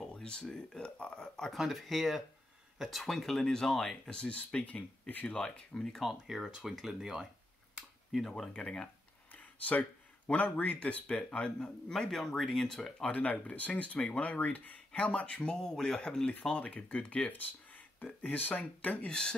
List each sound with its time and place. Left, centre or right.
0.1 s speech: left
1.5 s speech: centre
4.0 s speech: left
5.6 s speech: left
5.9 s speech: centre
8.3 s speech: left
9.3 s a sound: left
10.6 s speech: left
12.1 s speech: centre
13.0 s speech: left
14.9 s speech: left
16.5 s speech: left
17.0 s speech: left
19.0 s speech: left